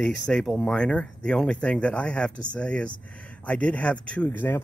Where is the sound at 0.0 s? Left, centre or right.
Centre.